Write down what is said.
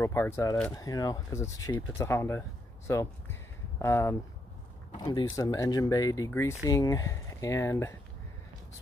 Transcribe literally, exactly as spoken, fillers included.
Parts at it, you know, because it's cheap. It's a Honda. So, um, do some engine bay degreasing and